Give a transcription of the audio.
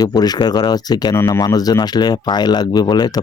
পরিষ্কার করা হচ্ছে, কেননা মানুষজন আসলে পায়ে লাগবে বলে। তো।